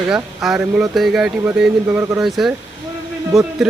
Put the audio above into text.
আর মূলত এই গাড়িটির মধ্যে ইঞ্জিন ব্যবহার করা হয়েছে 32।